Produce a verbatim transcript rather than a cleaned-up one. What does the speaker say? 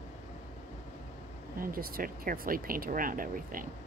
And just sort of carefully paint around everything.